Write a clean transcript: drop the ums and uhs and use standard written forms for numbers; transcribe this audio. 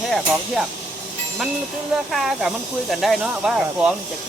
แท้ของเทียบ มันคือราคากับมันคุยกันได้เนาะว่าของจะ